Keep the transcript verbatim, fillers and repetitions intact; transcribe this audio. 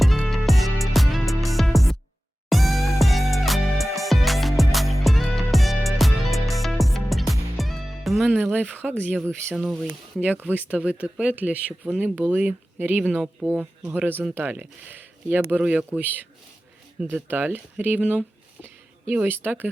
У мене лайфхак з'явився новий, як виставити петлі, щоб вони були рівно по горизонталі. Я беру якусь деталь рівну і ось так їх.